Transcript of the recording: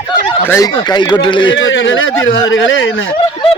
കൈകൊട്ടളി. തിരുവാതിരകളി என்ன.